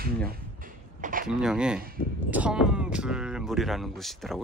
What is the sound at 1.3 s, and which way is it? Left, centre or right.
Speech, centre.